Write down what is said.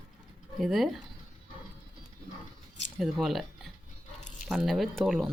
இது போல் பண்ணவே தோல்.